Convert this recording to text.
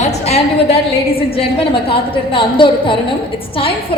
And with that, ladies and gentlemen, நம்ம காத்துட்டு இருந்த அந்த ஒரு தருணம், it's time for.